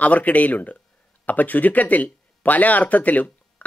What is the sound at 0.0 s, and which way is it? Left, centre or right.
Speech, left.